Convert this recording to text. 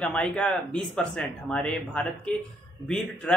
कमाई का 20% हमारे भारत के वीर